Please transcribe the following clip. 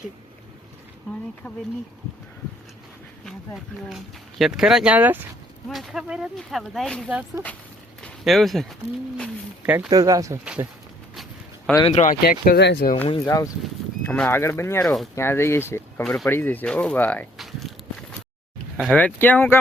મને ખબર નહીં ક્યાં જાતી હોય. ખેત ખરા ક્યાં જાસ? મને ખબર જ નહીં, ખબર દાયલી જાઉં છું. એવું છે? ક્યાંક તો જાશો છે. હવે મિત્રો, આ ક્યાંક તો જાય છે, હું જાઉં છું. હમણાં આગળ બન્યા રહો, ક્યાં જઈએ છે ખબર પડી જશે. ઓ ભાઈ, હવે ક્યાં હું કામ.